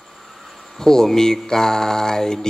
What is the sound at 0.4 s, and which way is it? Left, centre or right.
Mantra, centre.